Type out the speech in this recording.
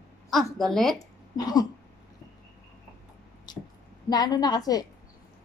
Ah, galit? Na ano na kasi.